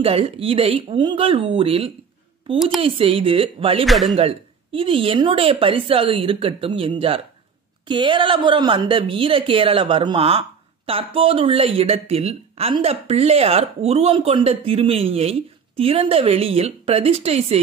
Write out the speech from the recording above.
நீங்கள் இதை உங்கள் ஊரில் பூஜை செய்து வழிபடுங்கள். இது என்னுடைய பரிசாக இருக்கட்டும் என்றார். கேரளபுரம் அந்த வீர கேரள வர்மா தற்போதுள்ள இடத்தில் அந்த பிள்ளையார் உருவம் கொண்ட திருமேனியை திறந்த வெளியில் பிரதிஷ்டை.